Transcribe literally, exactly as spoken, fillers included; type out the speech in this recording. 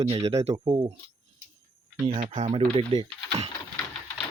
ส่วนใหญ่จะได้ตัวผู้ นี่ครับพามาดูเด็กๆ